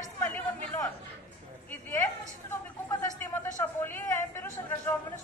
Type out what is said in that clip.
Διάστημα λίγων μηνών. Η διεύθυνση του τοπικού καταστήματος απολύει έμπειρους εργαζόμενους.